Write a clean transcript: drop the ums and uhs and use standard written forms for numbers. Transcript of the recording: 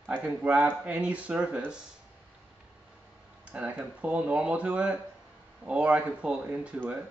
I can grab any surface and I can pull normal to it, or I can pull into it.